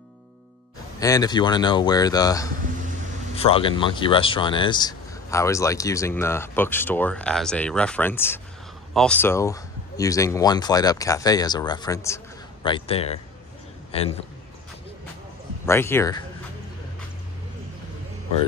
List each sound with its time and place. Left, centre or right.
0.9 s speech: centre
15.6 s speech: centre